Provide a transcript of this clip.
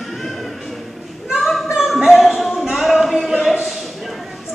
No to mężu narobiłeś.